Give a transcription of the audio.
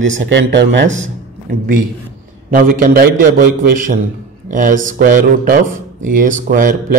The second term as b. Now we can write the above equation as square root of a square plus.